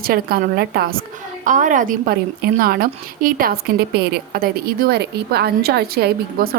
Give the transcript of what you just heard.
പിടിച്ചെടുക്കാനുള്ള task. ആരാദ്യം പറയും എന്നാണ് ഈ ടാസ്കിന്റെ പേര്. അതായത് ഇതുവരെ ഇപ്പോൾ 5 ആഴ്ചയായി ബിഗ് ബോസ്.